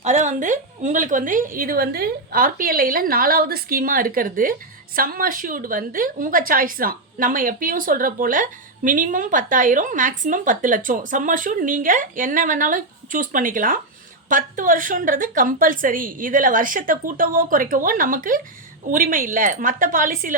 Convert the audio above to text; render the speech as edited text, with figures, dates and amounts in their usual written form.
அதை வந்து உங்களுக்கு வந்து இது வந்து ஆர்பிஎல்ஐயில் நாலாவது ஸ்கீமாக இருக்கிறது. சம் அஷ்யூர்டு வந்து உங்கள் சாய்ஸ் தான். நம்ம எப்பயும் சொல்கிற போல் மினிமம் 10,000, மேக்ஸிமம் 10 லட்சம். சம் அஷ்யூர்ட் நீங்கள் என்ன வேணாலும் சூஸ் பண்ணிக்கலாம். 10 வருஷன்றது கம்பல்சரி. இதில் வருஷத்தை கூட்டவோ குறைக்கவோ நமக்கு உரிமை இல்லை. மற்ற பாலிசியில்.